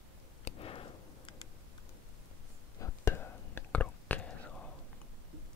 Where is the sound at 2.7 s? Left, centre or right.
Left.